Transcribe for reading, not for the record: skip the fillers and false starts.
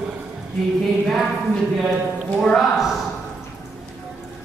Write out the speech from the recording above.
He came back from the dead for us.